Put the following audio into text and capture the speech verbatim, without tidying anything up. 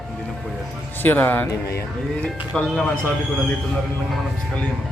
Hindi na po yan. Sira na. Hindi na yan. Eh, total naman, sabi ko, nandito na rin lang naman ako sa Kalima.